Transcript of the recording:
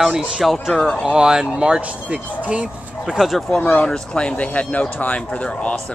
County shelter on March 16th because her former owners claimed they had no time for their awesome